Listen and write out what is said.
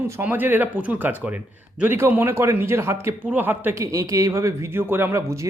সমাজের এরা প্রচুর কাজ করেন। যদি কেউ মনে করেন নিজের হাতকে পুরো হাতটাকে এঁকে এইভাবে ভিডিও করে আমরা বুঝিয়ে।